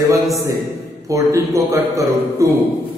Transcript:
7 से 14 को कट करो 2।